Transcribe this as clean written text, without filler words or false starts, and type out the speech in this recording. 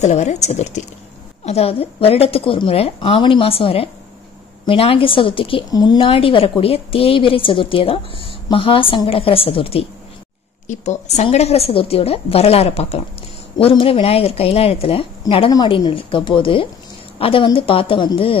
வர சதுர்த்தி. அதாவது வருடத்துக்கு ஒரு முறை ஆவணி மாதம் வர விநாயகர் சதுர்த்திக்கு முன்னாடி வரக்கூடிய தேய்பிறை சதுர்த்தியை தான் மகா சங்கடகர சதுர்த்தி. இப்போ சங்கடகர சதுர்த்தியோட வரலாறை பார்க்கலாம். ஒரு முறை விநாயகர் கைலாயத்தில் நடனமாடின்னு இருக்க போது அதை வந்து பார்த்த வந்து